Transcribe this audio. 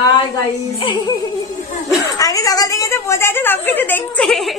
Hi guys. আমি সকাল থেকে তো বসে আছে, সবকিছু দেখছে।